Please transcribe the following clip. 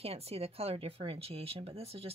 Can't see the color differentiation, but this is just